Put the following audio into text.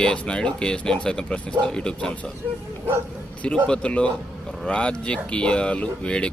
KS Naidu, KS 9 సైతం ప్రశ్నిస్తా YouTube channel sir. తిరుపతిలో రాజకీయాలు వేడి.